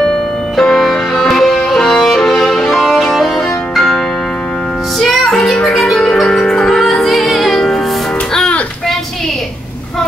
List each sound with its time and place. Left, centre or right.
0.6 s music: centre
1.8 s violin: centre
4.9 s music: centre